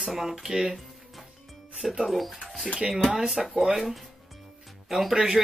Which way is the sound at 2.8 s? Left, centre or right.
Right.